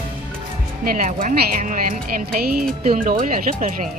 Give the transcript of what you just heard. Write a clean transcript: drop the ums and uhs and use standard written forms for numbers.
Nên là quán này ăn là em thấy tương đối là rất là rẻ.